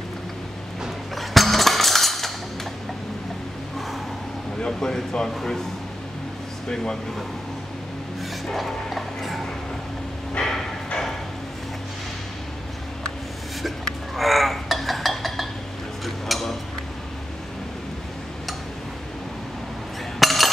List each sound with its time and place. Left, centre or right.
1.1 s a sound: centre
4.6 s speech: centre
6.7 s speech: centre
8.5 s music: centre
10.4 s dog: centre
14.1 s a sound: centre
20.2 s cutlery: centre